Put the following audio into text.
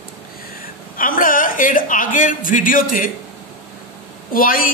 আমরা এর আগের ভিডিওতে ওয়াই।